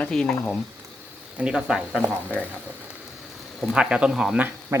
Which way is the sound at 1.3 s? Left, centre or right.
Centre.